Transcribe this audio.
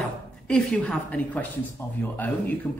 If you have any questions of your own, you can